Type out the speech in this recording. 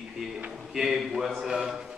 P.A. Buesa.